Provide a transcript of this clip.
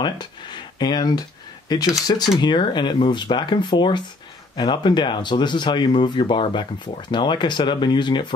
On it, and it just sits in here and it moves back and forth and up and down. So this is how you move your bar back and forth. Now, like I said, I've been using it for